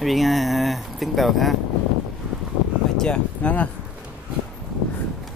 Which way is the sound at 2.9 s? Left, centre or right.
Centre.